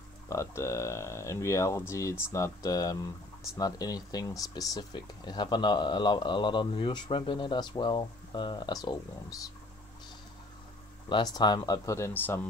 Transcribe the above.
But in reality, it's not anything specific. It have a lot of new shrimp in it as well as old ones. Last time I put in some.